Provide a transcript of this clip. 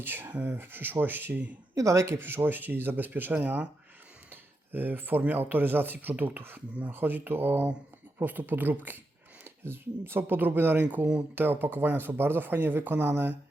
W przyszłości, niedalekiej przyszłości zabezpieczenia w formie autoryzacji produktów. Chodzi tu o po prostu podróbki. Są podróby na rynku, te opakowania są bardzo fajnie wykonane.